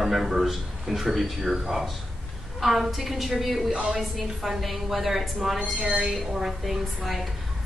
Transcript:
Our members contribute to your cause? To contribute, we always need funding, whether it's monetary or things like